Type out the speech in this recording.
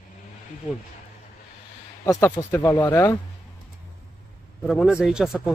Bun. Asta a fost evaluarea. Rămâne de aici să